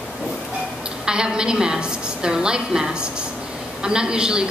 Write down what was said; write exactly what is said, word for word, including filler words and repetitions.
I have many masks. They're life masks. I'm not usually